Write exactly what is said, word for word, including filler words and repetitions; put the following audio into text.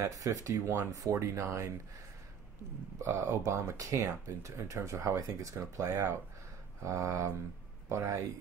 That fifty-one forty-nine uh, Obama camp in, in terms of how I think it's gonna play out. Um, but I.